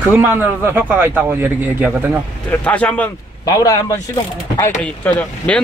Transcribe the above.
그것만으로도 효과가 있다고 이렇게 얘기하거든요. 다시 한번 마후라 한번 시동, 아니, 맨.